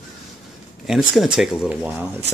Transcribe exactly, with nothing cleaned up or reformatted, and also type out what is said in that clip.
And it's gonna take a little while. It's